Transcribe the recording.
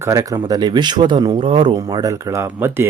ಕಾರ್ಯಕ್ರಮದಲ್ಲಿ ವಿಶ್ವದ ನೂರಾರು ಮಾಡೆಲ್ಗಳ ಮಧ್ಯೆ.